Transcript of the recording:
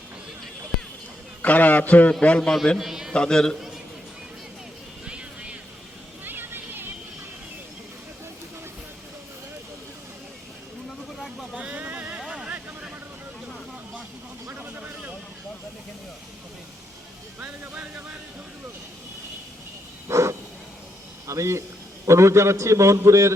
কারা থ্রো বল মারবেন তাদের আমি অনুরোধ জানাচ্ছি মোহনপুরের।